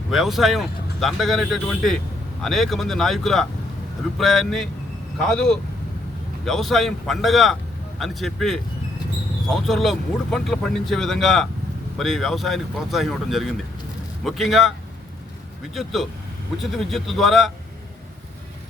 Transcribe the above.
వ్యవసాయం దండగనేటటువంటి అనేక మంది నాయకుల అభిప్రాయాన్ని కాదు, వ్యవసాయం పండగ అని చెప్పి సంవత్సరంలో 3 పంటలు పండించే విధంగా మరి వ్యవసాయానికి ప్రోత్సాహం ఇవ్వడం జరిగింది. ముఖ్యంగా విద్యుత్తు, ఉచిత విద్యుత్తు ద్వారా.